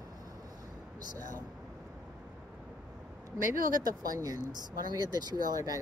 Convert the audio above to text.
So maybe we'll get the Funyuns. Why don't we get the $2 bag